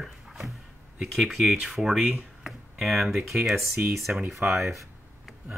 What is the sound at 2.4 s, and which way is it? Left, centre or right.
Tick-tock, centre.